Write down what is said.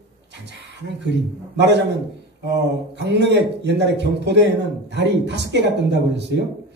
잔잔한 그림. 말하자면 강릉의 옛날에 경포대에는 달이 5개가 뜬다고 그랬어요.